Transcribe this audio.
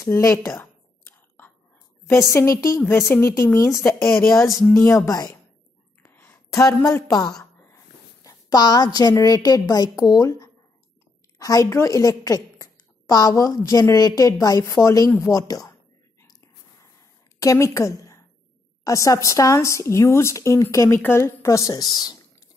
Later. Vicinity. Vicinity means the areas nearby. Thermal power. Power generated by coal. Hydroelectric power generated by falling water. Chemical. A substance used in chemical process.